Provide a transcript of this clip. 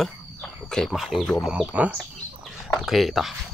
OK មកយើងយកមកមុខមក។ OK តោះ។